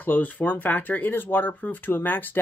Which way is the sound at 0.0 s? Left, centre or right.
Left.